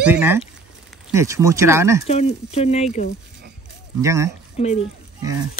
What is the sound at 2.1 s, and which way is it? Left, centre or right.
Speech, left.